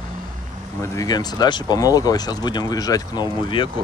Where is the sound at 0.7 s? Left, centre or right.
Centre.